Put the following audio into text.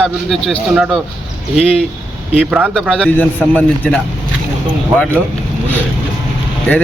అభివృద్ధి చేస్తున్నాడు. ఈ ప్రాంత ప్రజల డివిజన్కి సంబంధించిన వార్డులు.